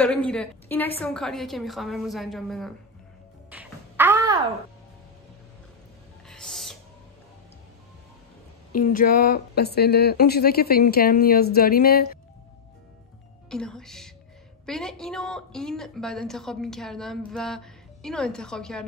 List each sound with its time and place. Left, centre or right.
0.0 s a woman's voice: centre
3.4 s a sound: centre
6.2 s music: centre
8.7 s speech: left
13.5 s a woman's voice: centre